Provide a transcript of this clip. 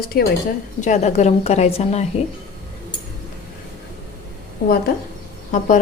ठेवायचा, जादा गरम करायचा नाही. व आता हा.